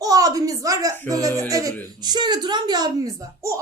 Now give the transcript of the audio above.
O abimiz var ve böyle evet Şöyle duruyor, değil mi? şöyle duran bir abimiz var. O